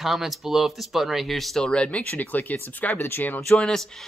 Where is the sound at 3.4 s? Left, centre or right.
Centre.